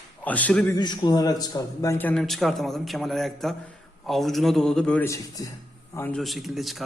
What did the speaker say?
Aşırı bir güç kullanarak çıkarttım. Ben kendim çıkartamadım. Kemal ayakta avucuna doladı, böyle çekti. Anca o şekilde çıkarttı.